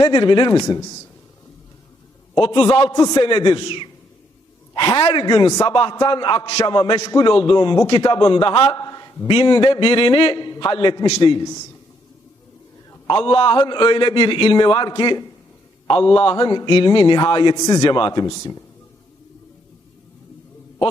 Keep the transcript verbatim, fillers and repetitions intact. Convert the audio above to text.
Nedir bilir misiniz? otuz altı senedir her gün sabahtan akşama meşgul olduğum bu kitabın daha binde birini halletmiş değiliz. Allah'ın öyle bir ilmi var ki, Allah'ın ilmi nihayetsiz cemaat-i Müslümin. O